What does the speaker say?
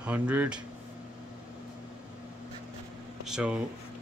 100. So